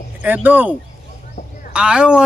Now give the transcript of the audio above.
એ તો આવ્યો.